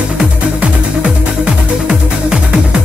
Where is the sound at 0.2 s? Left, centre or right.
Right.